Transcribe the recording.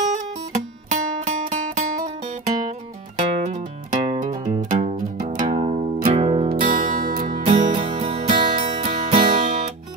(no speech)